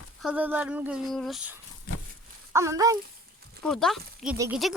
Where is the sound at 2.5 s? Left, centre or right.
Centre.